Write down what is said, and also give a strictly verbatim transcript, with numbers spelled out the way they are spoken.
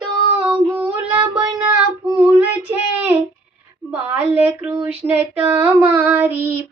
તો ગુલાબના ફૂલ છે, બાલકૃષ્ણ તમારી.